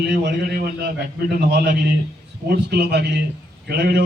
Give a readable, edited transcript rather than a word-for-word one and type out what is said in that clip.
ಒಳಗಡೆ ಒಂದು ಬ್ಯಾಡ್ಮಿಂಟನ್ ಹಾಲ್ ಆಗಲಿ, ಸ್ಪೋರ್ಟ್ಸ್ ಕ್ಲಬ್ ಆಗಲಿ, ಕೆಳಗಡೆ.